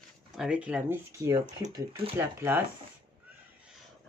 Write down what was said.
Avec la miss qui occupe toute la place.